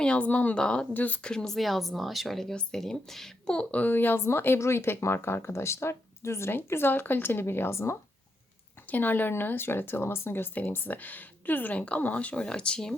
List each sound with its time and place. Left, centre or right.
0.0 s a woman's voice: left
0.9 s speech: left
1.2 s a woman's voice: centre
1.5 s speech: centre; by 7.9 s left
8.9 s speech: left; by 12.9 s centre